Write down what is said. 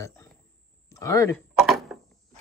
Alrighty.